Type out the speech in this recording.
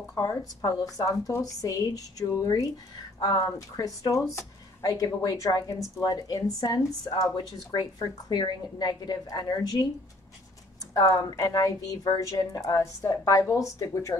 Cards, Palo Santo, sage, jewelry, crystals. I give away Dragon's Blood incense, which is great for clearing negative energy. NIV version Bibles, which are